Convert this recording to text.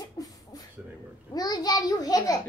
Shit ain't working. Really, Dad, you hit it.